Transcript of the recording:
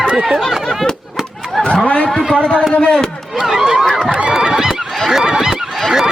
সবাই একটু করতালি দেবেন।